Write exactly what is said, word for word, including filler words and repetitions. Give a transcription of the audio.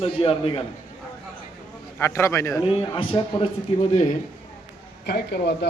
जी R निघाला. अठरा महिने झाले. आणि अशा परिस्थितीमध्ये काय करावं आता?